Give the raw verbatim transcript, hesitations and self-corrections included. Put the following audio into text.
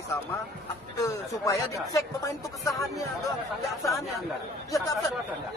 Sama akte supaya dicek pemain itu kesahannya, keabsahannya. Ya keabsahan.